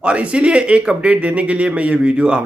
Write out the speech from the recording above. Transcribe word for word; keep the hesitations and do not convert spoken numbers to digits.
और इसीलिए एक अपडेट देने के लिए मैं ये वीडियो आप।